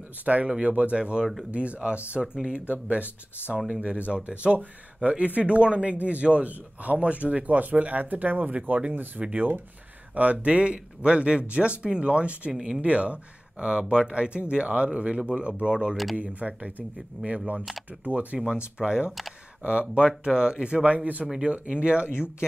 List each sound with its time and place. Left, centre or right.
0.2 s speech: right
2.1 s speech: right
2.7 s speech: right
12.5 s speech: centre
12.8 s speech: right
16.2 s speech: right
18.4 s speech: right